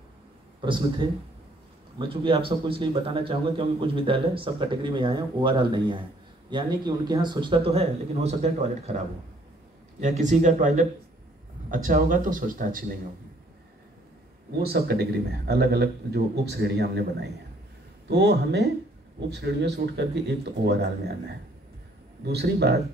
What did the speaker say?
प्रश्न थे। मैं चूँकि आप सबको इसलिए बताना चाहूँगा क्योंकि कुछ विद्यालय सब कैटेगरी में आए हैं, ओवरऑल नहीं आए, यानी कि उनके यहाँ स्वच्छता तो है लेकिन हो सकता है टॉयलेट ख़राब हो, या किसी का टॉयलेट अच्छा होगा तो स्वच्छता अच्छी नहीं होगी। वो सब कैटेगरी में अलग अलग जो उप श्रेणियाँ हमने बनाई हैं, तो हमें उप श्रेणियों से उठ करके एक तो ओवरऑल में आना है। दूसरी बात।